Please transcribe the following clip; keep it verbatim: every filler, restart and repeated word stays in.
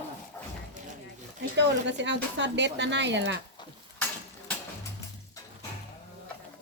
ไอ้โจ้เราก็สิเอาแต่ซอสเด็ดตะในนั่นล่ะ